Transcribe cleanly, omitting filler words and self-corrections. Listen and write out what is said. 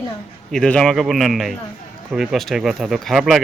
না। ঈদে জামা কাপড় নেন নাই? না। খুবই কষ্টের কথা, তো খারাপ লাগে।